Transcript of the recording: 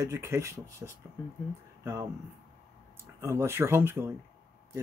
Educational system. Mm-hmm. Unless you're homeschooling.